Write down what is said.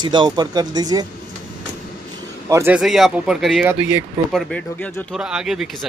सीधा ऊपर कर दीजिए और जैसे ही आप ऊपर करिएगा तो ये एक प्रॉपर बेड हो गया जो थोड़ा आगे भी खिसक।